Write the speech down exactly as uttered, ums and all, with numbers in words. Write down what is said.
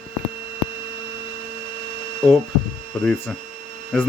Оп, подивіться. Не знаю.